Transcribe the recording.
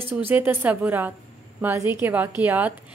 सोज़ तसव्वुरात, माज़ी के वाक़यात।